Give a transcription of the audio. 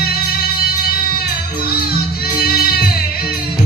माझे.